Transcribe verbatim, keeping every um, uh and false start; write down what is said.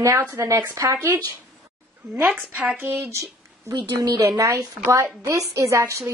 Now to the next package. Next package, we do need a knife, but this is actually